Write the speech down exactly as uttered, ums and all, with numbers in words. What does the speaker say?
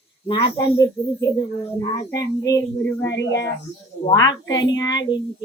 నా తండ్రి పురుషుడు, నా తండ్రి గురువర్య వాక్కని ఆలించి.